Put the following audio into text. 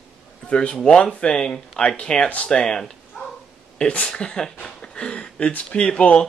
If there's one thing I can't stand, it's people.